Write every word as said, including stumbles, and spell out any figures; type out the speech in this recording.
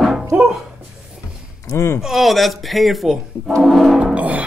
Mm. Oh, that's painful. Oh.